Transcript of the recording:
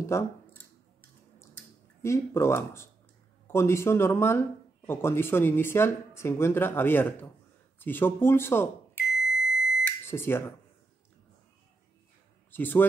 Y probamos. Condición normal o condición inicial, se encuentra abierto. Si yo pulso, se cierra. Si suelto,